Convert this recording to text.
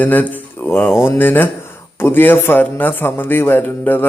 1-ന് പുതിയ ഭരണസമിതി വരേണ്ടത്.